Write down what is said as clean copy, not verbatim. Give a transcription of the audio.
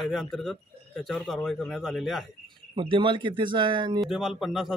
कायद्याअंतर्गत त्याच्यावर कारवाई करण्यात आलेली आहे. मुद्देमाल कितीचा आहे आणि मुद्देमाल 50.